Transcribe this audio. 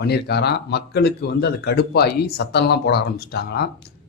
பண்ணியிருக்காராம். மக்களுக்கு வந்து அது கடுப்பாகி சத்தம்லாம் போட ஆரம்பிச்சிட்டாங்களாம்.